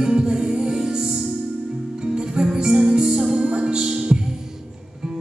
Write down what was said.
Place that represented so much pain.